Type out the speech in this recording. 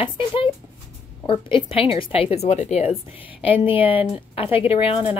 Masking tape, or it's painter's tape is what it is. And then I take it around and